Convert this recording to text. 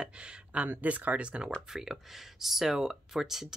This card is going to work for you. So for today,